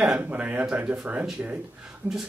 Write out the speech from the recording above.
When I antidifferentiate, I'm just